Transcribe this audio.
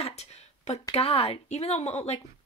But God, even though like